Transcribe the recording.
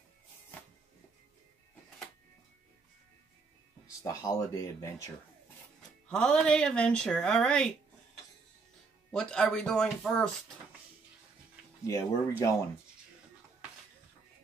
It's the holiday adventure. Holiday adventure. All right. What are we doing first? Yeah, where are we going?